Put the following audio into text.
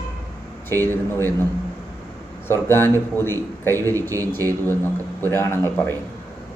ചെയ്തിരുന്നു എന്നും സ്വർഗാനുഭൂതി കൈവരിക്കുകയും ചെയ്തു എന്നൊക്കെ പുരാണങ്ങൾ പറയുന്നു.